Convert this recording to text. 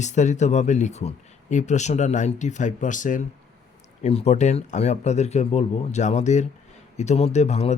বিস্তারিতভাবে লিখুন। এই প্রশ্নটা 95% ইম্পর্টেন্ট। আমি আপনাদেরকে বলবো যে আমাদের ইতোমধ্যে বাংলাদেশ।